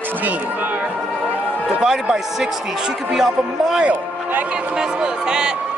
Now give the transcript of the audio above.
16. Divided by 60, she could be off a mile. That kid's messing with his hat.